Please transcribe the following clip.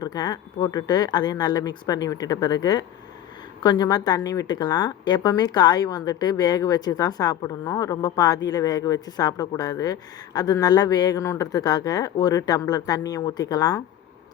போட்டுட்டு அதையும் நல்லா மிக்ஸ் பண்ணி விட்டுட்ட பிறகு கொஞ்சமாக தண்ணி விட்டுக்கலாம். எப்போவுமே காய் வந்துட்டு வேக வச்சு தான் சாப்பிடணும். ரொம்ப பாதியில் வேக வச்சு சாப்பிடக்கூடாது. அது நல்லா வேகணுன்றதுக்காக ஒரு டம்ளர் தண்ணியை ஊற்றிக்கலாம்.